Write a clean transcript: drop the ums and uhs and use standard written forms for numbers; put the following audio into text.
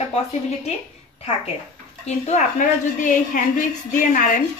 Possibility থাকে। কিন্তু আপনারা যদি এই হ্যান্ড উইক্স দিয়ে নাড়েন,